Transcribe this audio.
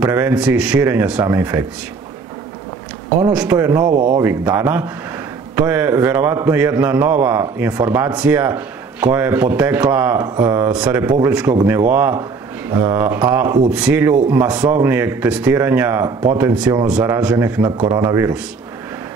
Prevenciji širenja same infekcije. Ono što je novo ovih dana, to je verovatno jedna nova informacija koja je potekla sa republičkog nivoa, a u cilju masovnijeg testiranja potencijalno zaraženih na koronavirus.